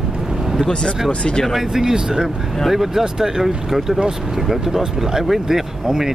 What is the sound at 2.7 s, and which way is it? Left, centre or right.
Speech, centre.